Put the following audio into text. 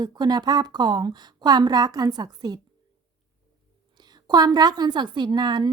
คุณภาพของความรักอันศักดิ์สิทธิ์ ความรักอันศักดิ์สิทธิ์นั้น